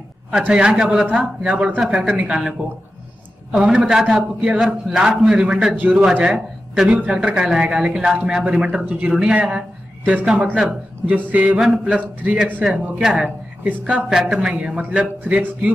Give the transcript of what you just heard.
अच्छा, यहाँ क्या बोला था, यहाँ बोला था फैक्टर निकालने को। अब हमने बताया था आपको कि अगर लास्ट में रिमाइंडर 0 आ जाए तभी वो फैक्टर कहलाएगा, लेकिन लास्ट में यहाँ पर रिमाइंडर तो 0 नहीं आया है, तो इसका मतलब जो 7 + 3x है वो क्या है, इसका फैक्टर नहीं है, मतलब 3x³